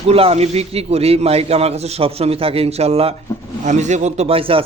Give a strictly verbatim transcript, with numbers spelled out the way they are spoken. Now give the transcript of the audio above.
গুলো আমি বিক্রি করি, মাইক আমার কাছে সবসময় থাকে ইনশাল্লাহ। আমি যে পর্যন্ত বাইসা।